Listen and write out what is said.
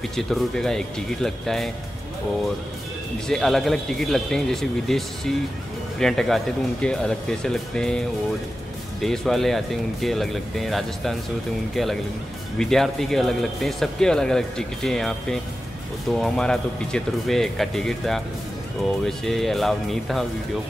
75 रुपये का एक टिकट लगता है। और जैसे अलग अलग टिकट लगते हैं, जैसे विदेशी पर्यटक आते हैं तो उनके अलग पैसे लगते हैं और देश वाले आते हैं उनके अलग लगते हैं, राजस्थान से होते हैं उनके अलग अलग, विद्यार्थी के अलग लगते हैं, सबके अलग अलग टिकटें हैं यहाँ पे। तो हमारा तो 75 रुपये एक का टिकट था, तो वैसे अलाउ नहीं था वीडियो।